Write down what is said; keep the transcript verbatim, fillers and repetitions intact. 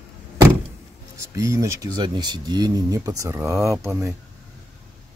Спиночки задних сидений не поцарапаны.